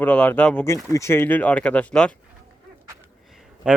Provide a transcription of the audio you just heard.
Buralarda. Bugün 3 Eylül arkadaşlar.